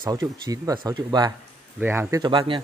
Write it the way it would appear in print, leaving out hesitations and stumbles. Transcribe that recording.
6,9 triệu và 6,3 triệu. Về hàng tiếp cho bác nhé.